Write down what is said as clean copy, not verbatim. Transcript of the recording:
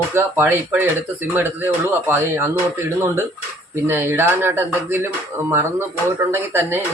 നോക്കുക. പഴയ ഇപ്പോഴേ എടുത്ത് സിം എടുത്തതേ ഉള്ളൂ. അപ്പോൾ അത് അന്ന് തൊട്ട് ഇടുന്നുണ്ട്. പിന്നെ ഇടാനായിട്ട് എന്തെങ്കിലും മറന്നു പോയിട്ടുണ്ടെങ്കിൽ തന്നെ.